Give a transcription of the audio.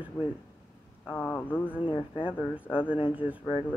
With losing their feathers other than just regular.